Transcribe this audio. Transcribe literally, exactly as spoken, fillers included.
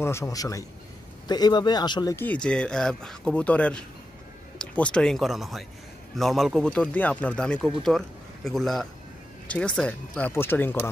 কোনো সমস্যা নাই। তো এইভাবে আসলে কি যে কবুতরের পোস্টারিং করানো হয়, নর্মাল কবুতর দিয়ে আপনার দামি কবুতর এগুলা, ঠিক আছে, পোস্টারিং করানো।